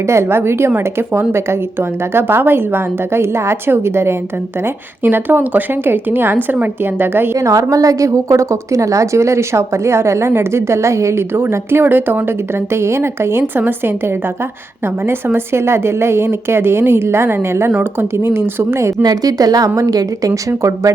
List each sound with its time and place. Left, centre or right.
0.1 s a woman's voice: right
7.3 s a woman's voice: right
15.0 s a woman's voice: right
19.0 s a woman's voice: right